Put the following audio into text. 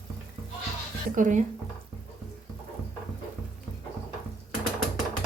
करूया.